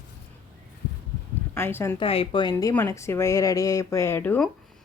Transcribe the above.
Ice అంతా అయిపోయింది. మనకు శివయ్య రెడీ అయిపోయాడు.